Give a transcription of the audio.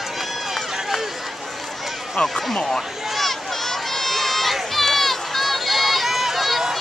Oh, come on.